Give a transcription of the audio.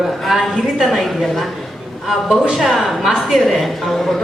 ಆ ಹಿರಿತನ ಇದೆಯಲ್ಲ, ಬಹುಶಃ ಮಾಸ್ತಿಯವರೇ.